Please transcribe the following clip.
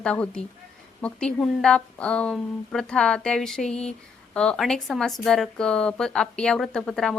होती. मग ती हुंडा प्रथा, त्याविषयी अनेक समाजसुधारक या वृत्तपत्रामधून.